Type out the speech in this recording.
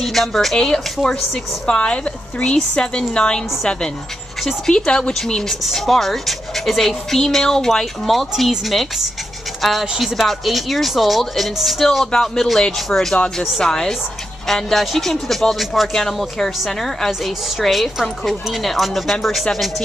Number A4653797. Chispita, which means spark, is a female white Maltese mix. She's about 8 years old and is still about middle age for a dog this size. And she came to the Baldwin Park Animal Care Center as a stray from Covina on November 17th.